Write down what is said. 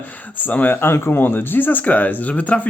Same uncommony. Jesus Christ, żeby trafić.